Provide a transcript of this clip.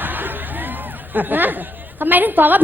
ฮะทำไมถึงตอบว่า